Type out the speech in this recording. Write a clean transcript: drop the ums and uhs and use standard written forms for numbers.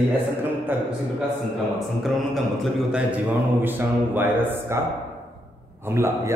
असंक्रामक था, उसी प्रकार संक्रामक। संक्रमण का मतलब ही होता है जीवाणु, विषाणु, वायरस का हमला या।